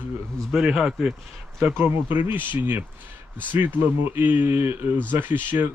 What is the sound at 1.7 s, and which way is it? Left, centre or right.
Speech, right.